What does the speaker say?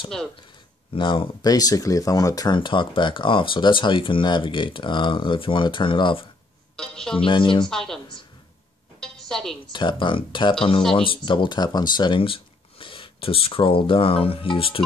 Note. Now, basically, if I want to turn TalkBack off, so that's how you can navigate. If you want to turn it off, menu, items. Settings. Tap on it once, double tap on settings. To scroll down, use two